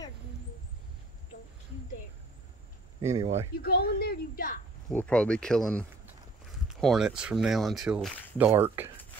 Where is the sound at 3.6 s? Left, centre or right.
Left.